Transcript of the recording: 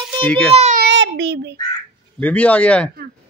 ठीक है। बेबी आ गया है।